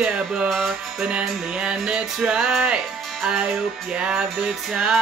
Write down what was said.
Terrible, but in the end it's right. I hope you have the time.